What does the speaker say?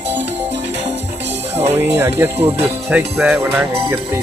Halloween, I guess we'll just take that. We're not going to get the